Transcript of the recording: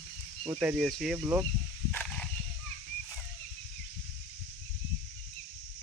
ઉતારીએ છીએ બ્લોગ.